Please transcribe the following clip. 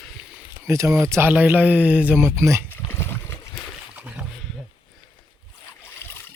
त्याच्यामुळे चालायलाही जमत नाही.